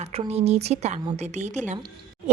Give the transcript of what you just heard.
পাত্র নিয়ে নিয়েছি, তার মধ্যে দিয়ে দিলাম।